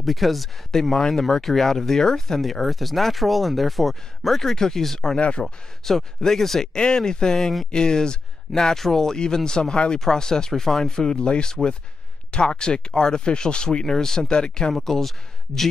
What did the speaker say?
Because they mine the mercury out of the earth, and the earth is natural, and therefore mercury cookies are natural. So they can say anything is natural, even some highly processed refined food laced with toxic artificial sweeteners, synthetic chemicals,